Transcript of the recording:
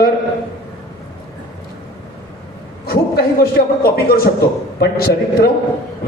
तर खूप काही गोष्टी आपण कॉपी करू शकतो, पण चरित्र.